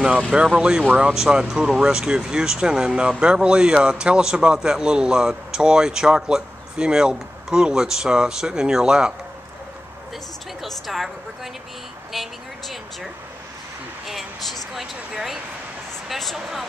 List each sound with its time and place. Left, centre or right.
0.5 s speech: centre
10.6 s a woman's voice: centre
12.1 s vehicle: centre
14.0 s a sound: centre
16.1 s speech: centre